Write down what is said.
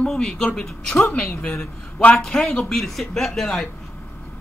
Movie gonna be the true main villain. While Kang gonna be the sit back there like.